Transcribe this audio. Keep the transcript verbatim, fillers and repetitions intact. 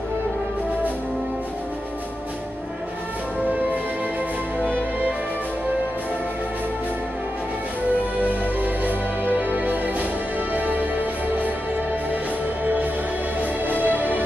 (no speech)